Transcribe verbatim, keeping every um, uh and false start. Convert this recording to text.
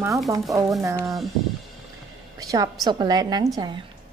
មកបងប្អូនខ្ចប់សូកូឡេតហ្នឹងចា។